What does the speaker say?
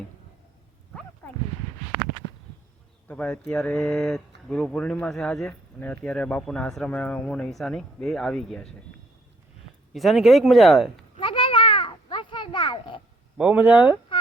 તો ભાઈ, અત્યારે ગુરુ પૂર્ણિમા છે આજે અને અત્યારે બાપુના આશ્રમે હું અને ઈશાની બે આવી ગયા છે. ઈશાની, કેવીક મજા આવે? મજા આવે. બહુ મજા આવે.